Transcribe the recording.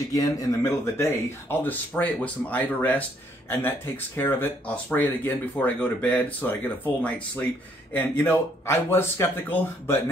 Again, in the middle of the day, I'll just spray it with some Ivarest, and that takes care of it. I'll spray it again before I go to bed so I get a full night's sleep. And you know, I was skeptical, but